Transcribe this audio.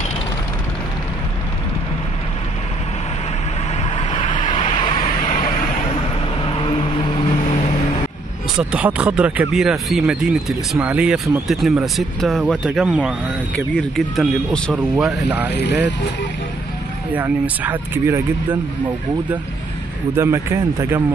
مسطحات خضراء كبيرة في مدينة الإسماعيلية في منطقة نمرة 6، وتجمع كبير جدا للأسر والعائلات، يعني مساحات كبيرة جدا موجودة، وده مكان تجمع.